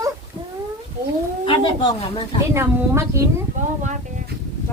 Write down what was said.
เอาได้กล่องมา กินเอาหมูมากิน บ่ว่าไป